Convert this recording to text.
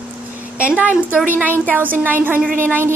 And I'm 39,999.